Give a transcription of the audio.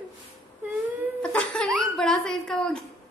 पता नहीं बड़ा साइज का हो गया।